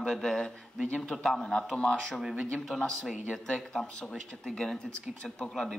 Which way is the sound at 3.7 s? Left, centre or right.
Centre.